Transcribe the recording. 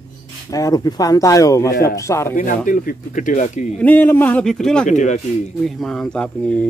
Kayak Ruby Fanta yo, masih besar. Tapi nanti lebih gede lagi. Ini lemah lebih gede lagi. Gede lagi. Wih, mantap ini.